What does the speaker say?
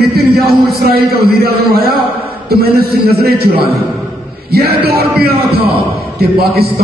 Netanyahu Israel का वज़ीर आज़म आया तो मैंने उसकी नजरें चुरा ली। यह दौर भी रहा था कि पाकिस्तान।